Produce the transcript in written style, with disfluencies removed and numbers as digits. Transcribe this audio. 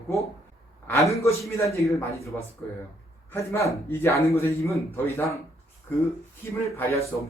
아는 것이 힘이라는 얘기를 많이 들어봤을 거예요. 하지만 이제 아는 것의 힘은 더 이상 그 힘을 발휘할 수